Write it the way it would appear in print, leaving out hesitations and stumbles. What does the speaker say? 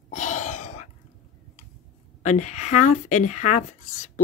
Oh, and half and half.